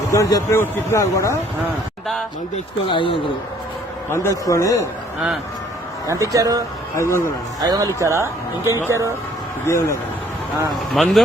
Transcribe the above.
వద్దని చెప్పి తిట్టినా కూడా. ఎంత? మందు తెచ్చుకొని 500 మందు తెచ్చుకొని. ఎంత ఇచ్చారు? 500. 500 ఇచ్చారా? ఇంకేం ఇచ్చారు? ఇదేం లేదు. మందు.